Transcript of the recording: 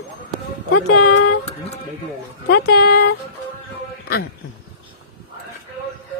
Tata Tata. ആ.